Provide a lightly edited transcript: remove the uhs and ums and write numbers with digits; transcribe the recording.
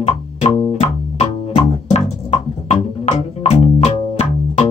(no speech)